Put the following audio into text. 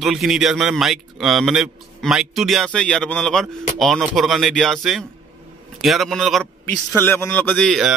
কণ্ট্ৰলখিনি দিয়া আছে, মানে মাইকটো দিয়া আছে। ইয়াত আপোনালোকৰ অন অফৰ কাৰণে দিয়া আছে। ইয়াত আপোনালোকৰ পিছফালে আপোনালোকে যি